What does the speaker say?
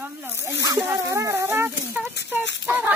Engine.